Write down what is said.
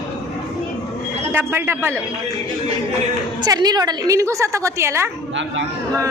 Double double Charkhi ರೋಡಲ್ಲಿ. ನಿನಗೂ ಸಹ ತಗೋತೀಯಲ್ಲ?